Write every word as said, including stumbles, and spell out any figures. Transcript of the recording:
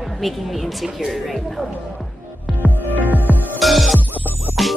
Making me insecure right now.